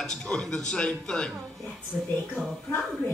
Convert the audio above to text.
Doing the same thing. That's what they call progress.